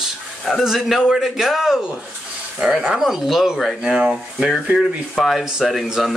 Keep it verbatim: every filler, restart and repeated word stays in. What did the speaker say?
How does it know where to go? All right, I'm on low right now. There appear to be five settings on